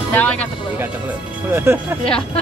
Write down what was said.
Now I got the blue. You got the blue. Yeah.